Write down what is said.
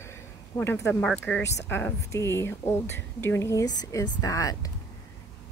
One of the markers of the old Doonies is that